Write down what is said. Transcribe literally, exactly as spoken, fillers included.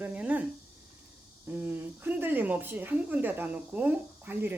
그러면은 음, 흔들림 없이 한 군데다 놓고 관리를.